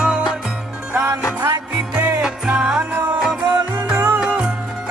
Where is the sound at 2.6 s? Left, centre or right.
Centre.